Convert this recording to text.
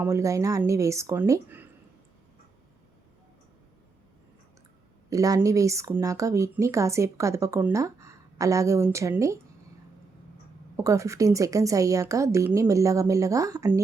మామూలుగా అయినా అన్నీ వేసుకోండి. ఇలా అన్నీ వేసుకున్నాక వీటిని కాసేపు కదపకుండా అలాగే ఉంచండి. ఒక 15 సెకండ్స్ అయ్యాక దీన్ని మెల్లగా మెల్లగా అన్నీ.